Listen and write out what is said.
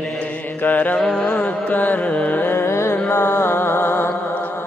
करम करना।